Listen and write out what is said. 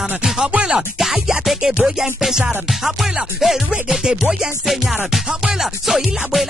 Abuela, cállate que voy a empezar. Abuela, el reggae te voy a enseñar. Abuela, soy la abuela.